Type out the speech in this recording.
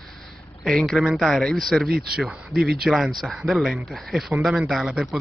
E incrementare il servizio di vigilanza dell'ente è fondamentale per poter.